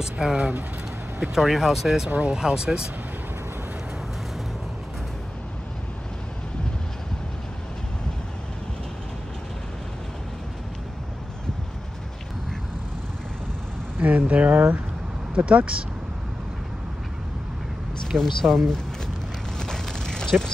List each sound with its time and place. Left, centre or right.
0.0 s speech: centre
2.0 s speech: right
2.3 s speech: centre
13.9 s speech: right
15.3 s speech: right
18.1 s speech: centre
19.6 s mechanisms: centre